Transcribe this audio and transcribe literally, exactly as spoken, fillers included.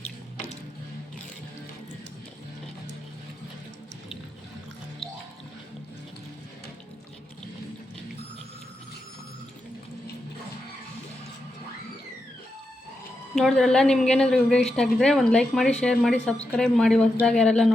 ನೋಡಿದ್ರಲ್ಲ, ನಿಮ್ಗೇನಾದರೂ ವಿಡಿಯೋ ಇಷ್ಟ ಆಗಿದ್ದರೆ ಒಂದು ಲೈಕ್ ಮಾಡಿ, ಶೇರ್ ಮಾಡಿ, ಸಬ್ಸ್ಕ್ರೈಬ್ ಮಾಡಿ. ಹೊಸದಾಗಿ ಯಾರೆಲ್ಲ.